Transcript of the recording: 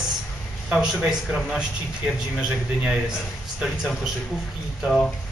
Fałszywej skromności twierdzimy, że Gdynia jest stolicą koszykówki i to